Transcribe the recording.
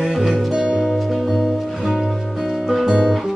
(no speech)